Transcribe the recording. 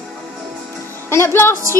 And it blasts you.